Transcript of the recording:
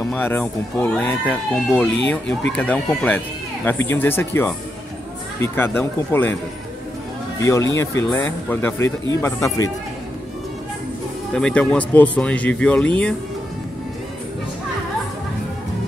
Camarão com polenta, com bolinho e um picadão completo. Nós pedimos esse aqui, ó. Picadão com polenta. Violinha, filé, polenta frita e batata frita. Também tem algumas porções de violinha.